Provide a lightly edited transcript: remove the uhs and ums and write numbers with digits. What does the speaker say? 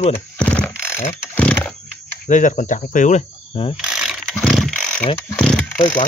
Luôn này. Đấy. Dây giật còn trắng phếu này. Đấy. Đấy. Hơi quá.